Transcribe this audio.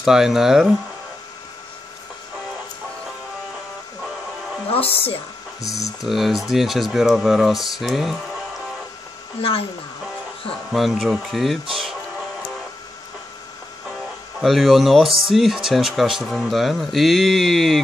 Steiner. Rosja. Zdjęcie zbiorowe Rosji. Neymar. Mandzukic. Elionossi, ciężko aż ten. I